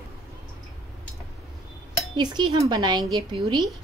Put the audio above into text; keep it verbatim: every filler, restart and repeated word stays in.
इसकी हम बनाएंगे प्यूरी।